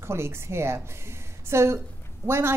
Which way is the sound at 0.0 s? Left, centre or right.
Right.